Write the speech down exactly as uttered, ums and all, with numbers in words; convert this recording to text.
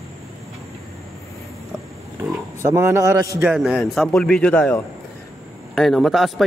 Sa mga nakarush dyan, ayan, sample video tayo. Ayan, oh, mataas pa.